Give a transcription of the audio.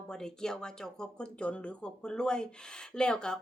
บ่ได้เกี่ยวว่าเจ้าคบคนจนหรือคบคนรวย แล้วก็